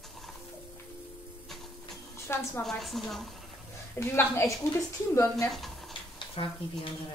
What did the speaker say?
Ich Pflanze mal Weizensamen. Wir machen echt gutes Teamwork, ne? Frag die, die unsere.